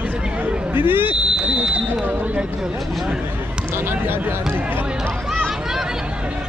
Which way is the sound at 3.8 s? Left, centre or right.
Right.